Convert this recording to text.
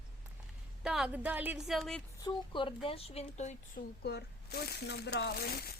Так, далі взяли цукор. Де ж він, той цукор? Точно брали.